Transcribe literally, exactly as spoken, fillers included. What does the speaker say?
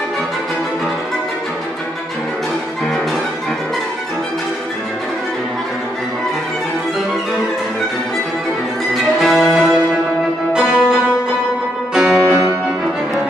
(no speech)